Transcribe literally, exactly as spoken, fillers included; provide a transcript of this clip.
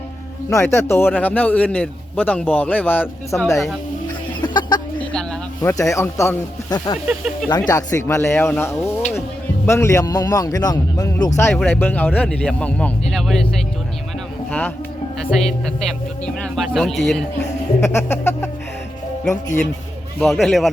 หน่อยแต่โตนะครับแนวอื่นนี่บ่ต้องบอกเลยว่าสำใด คือกันแล้วครับ หัวใจอองตอง หลังจากศึกมาแล้วเนาะโอ้ยเบิ้งเหลี่ยมม่องๆพี่น้องเบิ้งลูกไส้ผู้ใดเบิ้งเอาเด้อนี่เหลี่ยมม่อง นี่เราไม่ได้ใส่จุดนี้มานำ ๆฮะ ถ้าใส่แต่แต้มจุดนี้มานำวัด หลวงจีน หลวงจีน บอกได้เลยว่า